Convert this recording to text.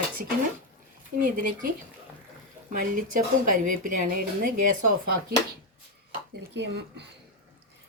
വെച്ചിരിക്കുന്നത്. ഇനി ഇതിലേക്ക് മല്ലിച്ചപ്പും കരിവേപ്പിലയാണ് ഇടുന്നത്. ഗ്യാസ് ഓഫാക്കി ഇതിലേക്ക്.